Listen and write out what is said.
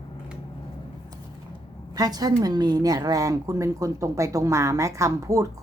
Passion มันมีเนี่ยแรงคุณเป็นคนตรงไปตรงมาไหมคำพูด